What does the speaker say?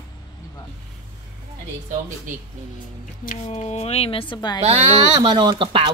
นี่บ่ อันนี้สองเด็กๆ นี่ โอ้ย มาสบาย ป้า แท้ลูก มานอนกระเป๋า